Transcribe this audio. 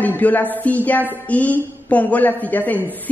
Limpio las sillas y pongo las sillas encima.